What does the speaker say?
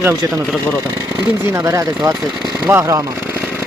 Вже учитано з розворотом. І бензина бере десь 22 грама.